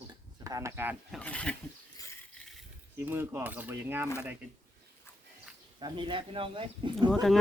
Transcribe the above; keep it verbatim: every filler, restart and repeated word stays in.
สถานการณ์ ที่มือก่อกับบ่ยังงามมาได้กัน ตามนี้แหละพี่น้องเอ้ย โอ้ก็